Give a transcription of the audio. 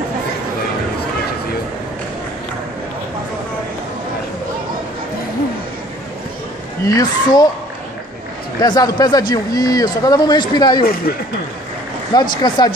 Isso. Pesado, pesadinho. Isso. Agora vamos respirar aí, Rodrigo. Dá uma descansadinha.